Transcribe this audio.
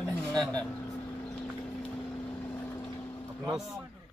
Los.